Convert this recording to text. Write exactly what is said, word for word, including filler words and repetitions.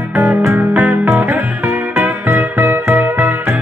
(no speech)